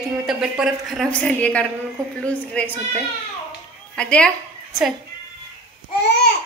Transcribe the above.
तब्येत परत खराब झाली आहे कारण खूप लूज ड्रेस होतोय. आद्या चल.